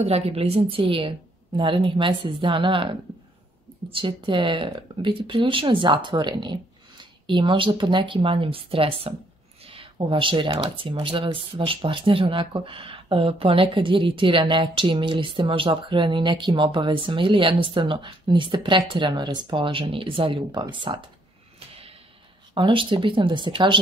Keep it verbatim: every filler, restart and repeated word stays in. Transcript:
Dragi blizanci, narednih mesec dana ćete biti prilično zatvoreni i možda pod nekim manjim stresom u vašoj relaciji. Možda vas vaš partner onako ponekad iritira nečim ili ste možda ophrveni nekim obavezama ili jednostavno niste preterano raspoloženi za ljubav sad. Ono što je bitno da se kaže